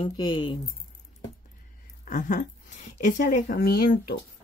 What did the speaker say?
Que, ajá, ese alejamiento.